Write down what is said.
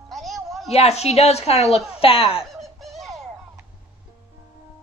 Yeah, she does kind of look fat.